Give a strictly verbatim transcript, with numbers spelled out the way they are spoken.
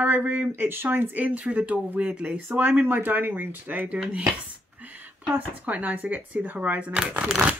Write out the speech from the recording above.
Room, it shines in through the door weirdly. So I'm in my dining room today doing these. Plus it's quite nice, I get to see the horizon, I get to see the